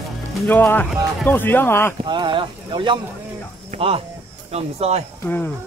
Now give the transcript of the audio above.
唔錯啊，多樹蔭啊。係啊係啊，又陰啊，又唔曬。嗯。